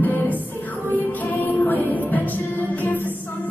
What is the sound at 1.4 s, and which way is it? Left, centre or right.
Music, left.